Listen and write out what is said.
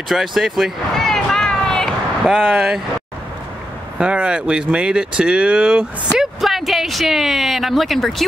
Drive safely. Hey, bye. Bye. All right, we've made it to Souplantation. I'm looking for